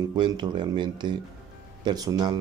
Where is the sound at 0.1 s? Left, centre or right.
Centre.